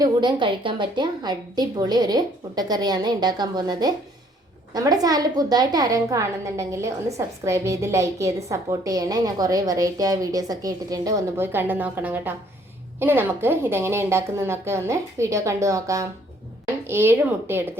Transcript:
കൂടെയും കഴിക്കാൻ പറ്റിയ അടിപൊളി ഒരു മുട്ടക്കറിയാണ് ഉണ്ടാക്കാൻ പോകുന്നത്. നമ്മുടെ ചാനൽ പുതുതായിട്ട് ആരെങ്കിലും കാണുന്നുണ്ടെങ്കിൽ ഒന്ന് സബ്സ്ക്രൈബ് ചെയ്ത് ലൈക്ക് ചെയ്ത് സപ്പോർട്ട് ചെയ്യണേ. ഞാൻ കുറേ വെറൈറ്റി ആയ വീഡിയോസൊക്കെ ഇട്ടിട്ടുണ്ട്, ഒന്ന് പോയി കണ്ടു നോക്കണം കേട്ടോ. ഇനി നമുക്ക് ഇതെങ്ങനെ ഉണ്ടാക്കുന്നതെന്നൊക്കെ ഒന്ന് വീഡിയോ കണ്ടു നോക്കാം. ഞാൻ 7 മുട്ട എടുത്ത്.